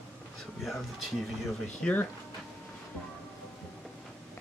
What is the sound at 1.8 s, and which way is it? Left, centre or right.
Speech, centre.